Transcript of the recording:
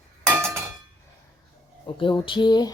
ওকে উঠিয়ে।